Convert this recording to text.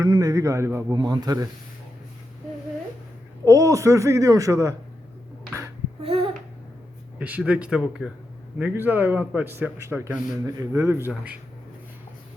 Evi galiba bu mantar ev. Oo, sörfe gidiyormuş o da. Eşi de kitap okuyor. Ne güzel hayvanat bahçesi yapmışlar kendilerine. Evleri de güzelmiş.